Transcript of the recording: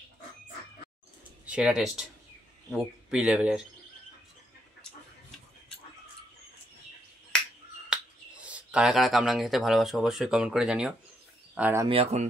সেরা টেস্ট, ওপি লেভেলের। কারা কারা কামরাঙ্গা খেতে ভালোবাসো অবশ্যই কমেন্ট করে জানিও। আর আমি এখন।